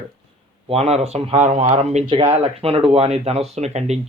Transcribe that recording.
వానర సంహారం ఆరంభించగా లక్ష్మణుడు వాని ధనస్సును ఖండించాడు.